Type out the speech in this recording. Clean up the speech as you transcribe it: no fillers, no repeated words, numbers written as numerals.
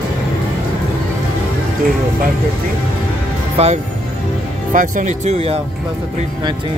To the 513? 572, yeah. That's the 319.